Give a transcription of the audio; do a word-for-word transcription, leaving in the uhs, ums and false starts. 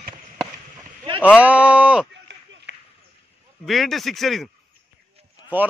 ഓ, വീണ്ടും സിക്സ് അടിക്കുന്നു. ഫോർ.